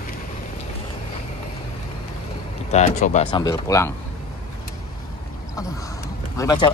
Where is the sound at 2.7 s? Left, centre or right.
Centre.